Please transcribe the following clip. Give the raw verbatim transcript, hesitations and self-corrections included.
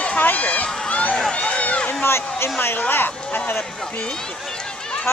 Tiger in my in my lap. I had a big.